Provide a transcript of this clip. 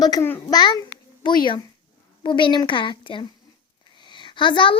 Bakın ben buyum. Bu benim karakterim. Hazal.